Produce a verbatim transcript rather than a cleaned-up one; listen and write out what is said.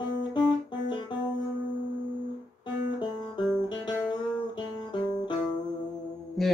네.